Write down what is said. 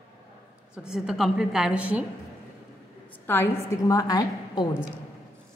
So this is the complete gynoecium, style, stigma and ovary.